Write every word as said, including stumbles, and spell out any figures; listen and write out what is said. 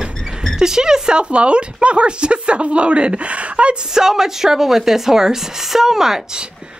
Did she just self-load? My horse just self-loaded. I had so much trouble with this horse. So much.